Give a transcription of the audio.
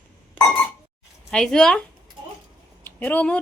ഐസുവാ, ഈ റൂം.